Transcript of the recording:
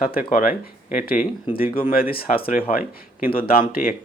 সাথে করায় এটি দীর্ঘমেয়াদী সাশ্রয় হয়, কিন্তু দামটি।